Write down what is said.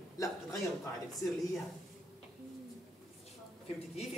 لا، بتتغير القاعدة، بتصير اللي هي هاي. فهمت كيف؟